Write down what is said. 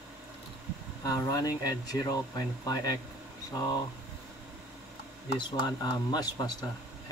Are running at 0.5x, so this one are much faster.